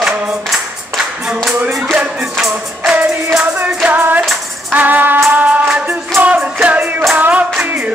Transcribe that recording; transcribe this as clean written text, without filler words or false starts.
You wouldn't get this from any other guy. I just wanna tell you how I feel.